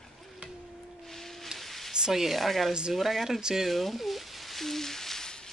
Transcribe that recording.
So yeah, I gotta do what I gotta do.